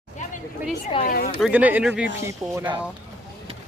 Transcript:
Pretty sky. We're gonna interview people now.